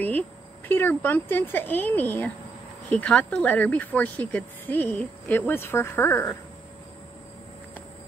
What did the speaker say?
Peter bumped into Amy. He caught the letter before she could see it was for her.